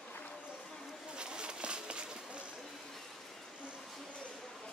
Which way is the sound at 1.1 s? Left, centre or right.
Right.